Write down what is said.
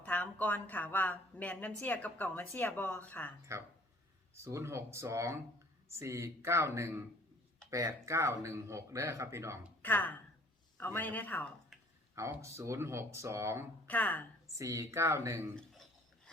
ถามก่อนค่ะว่าแม่นน้ำเชียร์กับเก่ามาเชียร์บ่ค่ะ ครับ 0624918916เด้อครับพี่น้อง ค่ะ เอาไม่แน่เถ่า เอา 062 ค่ะ 491